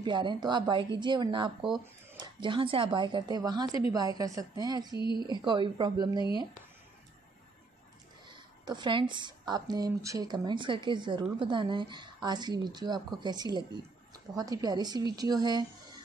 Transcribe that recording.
प्यारे हैं, तो आप बाय कीजिए, वरना आपको जहाँ से आप बाय करते हैं वहाँ से भी बाय कर सकते हैं, ऐसी कोई प्रॉब्लम नहीं है। तो फ्रेंड्स, आपने मुझे कमेंट्स करके ज़रूर बताना है आज की वीडियो आपको कैसी लगी। बहुत ही प्यारी सी वीडियो है।